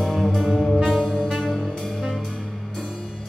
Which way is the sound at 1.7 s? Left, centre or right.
Centre.